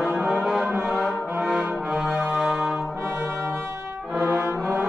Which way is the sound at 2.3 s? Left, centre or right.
Centre.